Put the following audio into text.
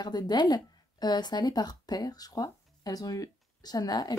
D'elles, ça allait par paire, je crois. Elles ont eu Shana,